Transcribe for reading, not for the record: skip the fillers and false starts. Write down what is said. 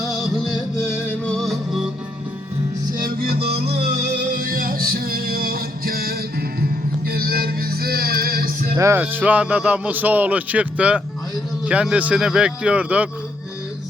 Neden oldu? Sevgi dolu yaşıyorken eller bize. Evet, şu anda da Musaoğlu çıktı. Kendisini bekliyorduk.